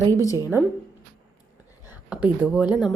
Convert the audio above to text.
ചെയ്യണം. അപ്പോൾ ഇതുപോലെ നമ്മൾ.